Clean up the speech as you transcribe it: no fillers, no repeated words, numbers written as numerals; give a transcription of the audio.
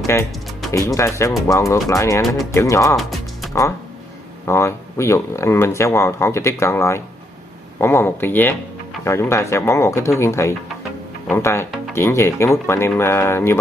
Ok, thì chúng ta sẽ vào ngược lại nè, nó chữ nhỏ không? Đó. Rồi ví dụ mình sẽ vào hỗ trợ tiếp cận lại, bấm vào một thị giác, rồi chúng ta sẽ bấm vào kích thước hiển thị, chúng ta chuyển về cái mức mà anh em như.